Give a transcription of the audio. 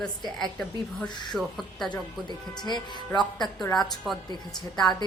আগস্টে একটা বীভৎস হত্যাযজ্ঞ দেখেছে, রক্তাক্ত রাজপথ দেখেছে। তাদের।